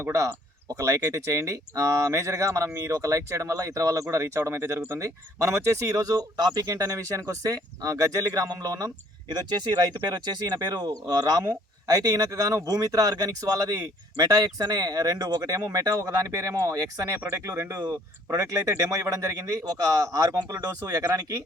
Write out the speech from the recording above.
కూడా ఒక లైక్ అయితే చేయండి. మేజర్గా మనం మీరు ఒక లైక్ చేయడం వల్ల ఇతర వాళ్ళకు కూడా రీచ్ అవ్వడం అయితే జరుగుతుంది. మనం వచ్చేసి ఈరోజు టాపిక్ ఏంటనే విషయానికి వస్తే గజ్జెల్లి గ్రామంలో ఉన్నాం. ఇది వచ్చేసి రైతు పేరు వచ్చేసి ఈయన పేరు రాము. అయితే ఈయనకు గాను భూమిత్ర ఆర్గానిక్స్ వాళ్ళది మెటా ఎక్స్ అనే రెండు, ఒకటేమో మెటా, ఒకదాని పేరేమో ఎక్స్ అనే ప్రొడక్ట్లు, రెండు ప్రొడక్ట్లు అయితే డెమో ఇవ్వడం జరిగింది. ఒక 6 పంపుల డోసు ఎకరానికి.